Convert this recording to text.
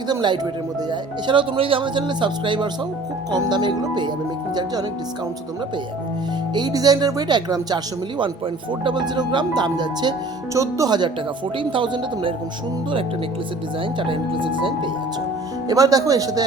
একদম লাইট ওয়েটের মধ্যে যায়। এছাড়াও তোমরা যদি আমাদের চ্যানেলে সাবস্ক্রাইবার্স হও, খুব কম দামে এগুলো পেয়ে যাবে। মেকিং চার্জে অনেক ডিসকাউন্টসও তোমরা পেয়ে যাবে। এই ডিজাইনটার ওয়েট 1 গ্রাম 400 মিলি, 1.400 গ্রাম, দাম যাচ্ছে 14,000 টাকা। 14,000-এ তোমরা এরকম সুন্দর একটা নেকলেসের ডিজাইন, চাটাই নেকলেসের ডিজাইন পেয়ে যাচ্ছ। এবার দেখো, এর সাথে।